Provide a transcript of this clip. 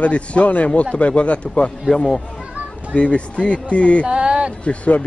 Tradizione molto bella, guardate qua, abbiamo dei vestiti, qui su.